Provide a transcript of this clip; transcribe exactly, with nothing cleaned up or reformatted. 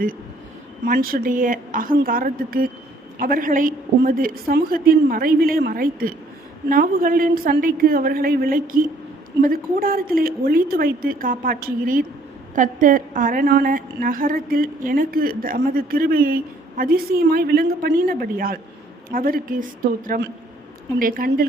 மனுஷருடைய அகங்காரத்துக்கு அவர்களை உமது சமூகத்தின் மறைவிலே மறைத்து, நாவுகளின் சண்டைக்கு அவர்களை விலக்கி, உமது கூடாரத்திலே ஒளித்து வைத்து காப்பாற்றுகிறீர். கர்த்தர் அரணான நகரத்தில் எனக்கு தமது கிருபையை அதிசயமாய் விளங்க பண்ணினபடியால் அவருக்கு ஸ்தோத்திரம். உம்முடைய கண்கள்.